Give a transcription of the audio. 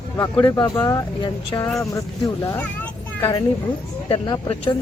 वाकोडे बाबा यांच्या मृत्यूला कारणीभूत त्यांना प्रचंड.